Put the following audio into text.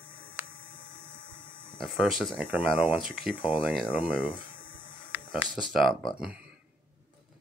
At first it's incremental. Once you keep holding it, it'll move. Press the stop button.